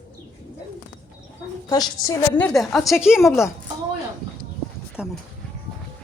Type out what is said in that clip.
Kaşık şeyler nerede? Al çekeyim abla. Aha o yanda. Tamam.